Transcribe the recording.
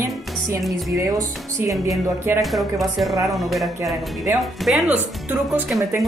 Si en mis videos siguen viendo a Kiara, creo que va a ser raro no ver a Kiara en un video. Vean los trucos que me tengo.